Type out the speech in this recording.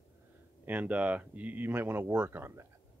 And you might want to work on that.